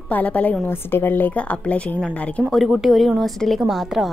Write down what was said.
പല പല യൂണിവേഴ്സിറ്റികളിലേക്ക് അപ്ലൈ ചെയ്യുന്നുണ്ടായിരിക്കും. ഒരു കുട്ടി ഒരു യൂണിവേഴ്സിറ്റിയിലേക്ക് മാത്രം.